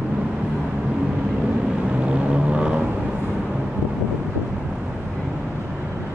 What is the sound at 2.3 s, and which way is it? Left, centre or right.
Vehicle, centre.